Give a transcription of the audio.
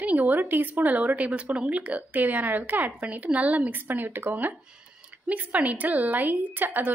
நீங்கள் ஒரு டீஸ்பூன் இல்லை ஒரு டேபிள் ஸ்பூன் உங்களுக்கு தேவையான அளவுக்கு ஆட் பண்ணிவிட்டு நல்லா மிக்ஸ் பண்ணி விட்டுக்கோங்க. மிக்ஸ் பண்ணிவிட்டு லைட்டாக அது.